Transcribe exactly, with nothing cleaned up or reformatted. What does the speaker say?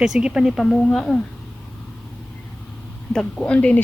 Kay sige pa ni pamunga oh. Dagkoon din ni.